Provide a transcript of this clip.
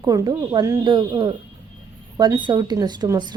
ಕೊಂಡು ಒಂದು ಸೌಟಿನಷ್ಟು ಮೊಸರು.